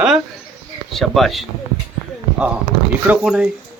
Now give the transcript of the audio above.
हा, शबाश. इकडं कोण आहे?